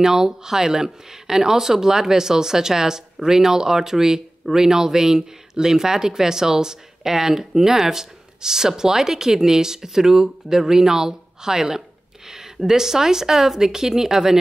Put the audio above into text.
Hilum, and also blood vessels such as renal artery, renal vein, lymphatic vessels, and nerves supply the kidneys through the renal hilum. The size of the kidney of an